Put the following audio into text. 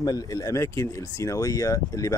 الأماكن السيناويه اللي.